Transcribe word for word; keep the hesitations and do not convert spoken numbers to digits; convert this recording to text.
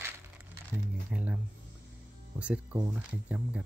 hai không hai lăm của Cisco nó hai chấm gạch.